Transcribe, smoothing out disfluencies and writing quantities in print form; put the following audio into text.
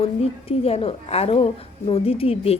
মন্দিরটি যেন আরও নদীটি।